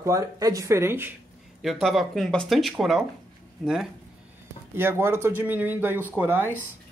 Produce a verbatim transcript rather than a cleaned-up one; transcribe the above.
Aquário é diferente. Eu tava com bastante coral, né? E agora eu tô diminuindo aí os corais.